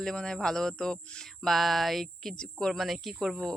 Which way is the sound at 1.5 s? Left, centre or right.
Centre.